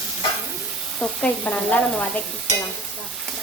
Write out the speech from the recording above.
தொக்கை இப்போ நல்லா நம்ம வதக்கிக்கலாம்.